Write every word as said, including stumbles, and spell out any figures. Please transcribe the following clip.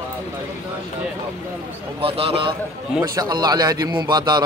مبادرة ما شاء الله على هذه المبادرة.